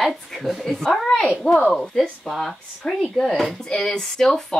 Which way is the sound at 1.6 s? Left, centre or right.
Left.